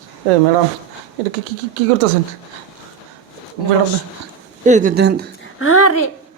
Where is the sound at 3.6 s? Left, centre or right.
Left.